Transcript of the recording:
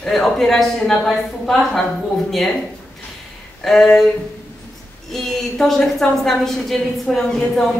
Opiera się na Państwu pachach głównie. I to, że chcą z nami się dzielić swoją wiedzą,